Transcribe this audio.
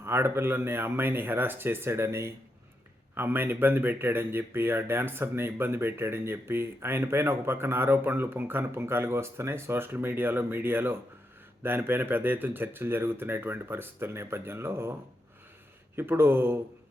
ఆడపిల్లల్ని, అమ్మాయిని హెరాస్ చేశాడని, అమ్మాయిని ఇబ్బంది పెట్టాడని చెప్పి, ఆ డ్యాన్సర్ని ఇబ్బంది పెట్టాడని చెప్పి ఆయన పైన ఒక పక్కన ఆరోపణలు పుంఖాను పుంఖాలుగా వస్తున్నాయి. సోషల్ మీడియాలో, మీడియాలో దానిపైన పెద్ద ఎత్తున చర్చలు జరుగుతున్నటువంటి పరిస్థితుల నేపథ్యంలో ఇప్పుడు